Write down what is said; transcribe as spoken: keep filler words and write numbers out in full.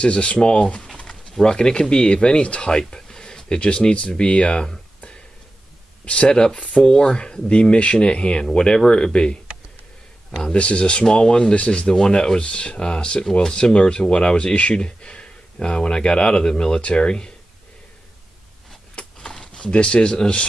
This is a small ruck, and it can be of any type. It just needs to be uh, set up for the mission at hand, whatever it be. Uh, this is a small one. This is the one that was uh, well similar to what I was issued uh, when I got out of the military. This is an